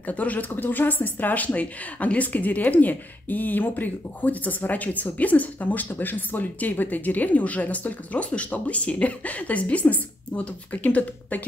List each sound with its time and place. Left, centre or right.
0.0 s speech: left